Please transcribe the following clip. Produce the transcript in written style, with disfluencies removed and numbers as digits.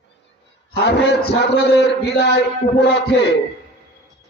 হাফেজ ছাত্রদের বিদায় উপলক্ষে।